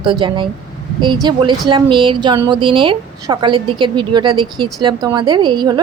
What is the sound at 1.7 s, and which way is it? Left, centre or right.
A woman's voice, centre.